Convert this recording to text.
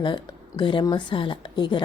ഗരം മസാല, ഈ ഗരം